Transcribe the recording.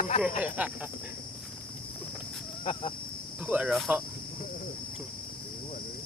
หัวเราะ